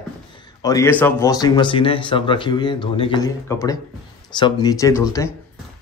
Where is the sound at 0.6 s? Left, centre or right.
Centre.